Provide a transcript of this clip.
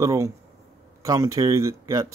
Little commentary that got